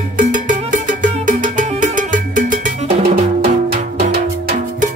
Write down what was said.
(no speech)